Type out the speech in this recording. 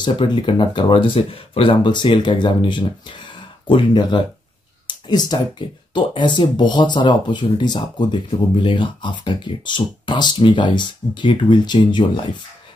Separately conduct करवा रहा है, जैसे for example cell का एग्जामिनेशन है, कोल इंडिया का, इस टाइप के। तो ऐसे बहुत सारे अपॉर्चुनिटीज आपको देखने को मिलेगा after GATE. So trust me guys, GATE will change your life.